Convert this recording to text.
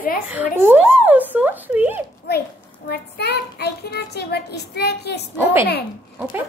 Dress? What is Oh, so sweet. Wait, what's that? I cannot see, but it's like a snowman. Open. Open.